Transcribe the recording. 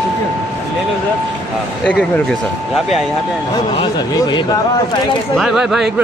ले लो सर। एक मिनट रुकिए सर। यहाँ पे आए, यहाँ पे आए। हाँ सर, यही भाई भाई भाई, एक मिनट।